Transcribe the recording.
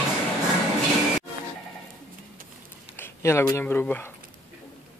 Ya, lagunya berubah.